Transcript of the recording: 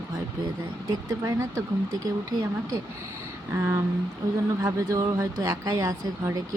ভয় পেয়ে যায়। দেখতে পায় না তো ঘুম থেকে উঠেই আমাকে, ওই জন্য ভাবে যে ওর হয়তো একাই আছে ঘরে।